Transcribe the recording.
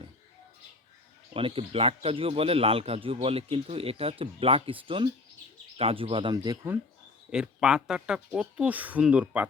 অনেকে ব্ল্যাক কাজুও বলে, লাল কাজুও বলে, কিন্তু এটা হচ্ছে ব্ল্যাক স্টোন কাজু বাদাম। দেখুন এর পাতাটা কত সুন্দর পাতা।